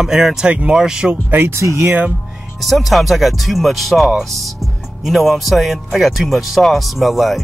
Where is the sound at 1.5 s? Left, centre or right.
Right.